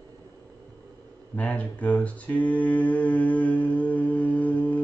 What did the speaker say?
Magic goes to.